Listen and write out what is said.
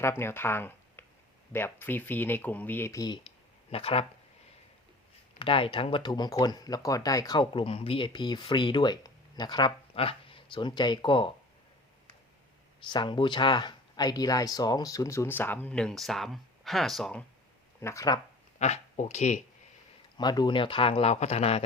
รับแนวทาง แบบฟรีๆในกลุ่ม VIP นะครับ ได้ทั้งวัตถุมงคลแล้วก็ได้เข้ากลุ่ม VIP ฟรีด้วยนะครับอ่ะสนใจก็ สั่งบูชา ID Line 20031352 นะครับอ่ะโอเค มาดูแนวทางลาวพัฒนากัน